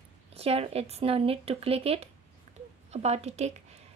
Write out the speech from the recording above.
Here it's no need to click it about the tick.